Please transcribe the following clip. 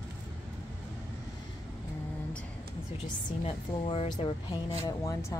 And these are just cement floors. They were painted at one time.